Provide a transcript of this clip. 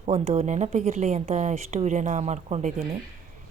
ಒಂದು ನೆನಪಿಗಿರಲಿ ಅಂತ ಇಷ್ಟು ವಿಡಿಯೋನ ಮಾಡ್ಕೊಂಡಿದ್ದೀನಿ.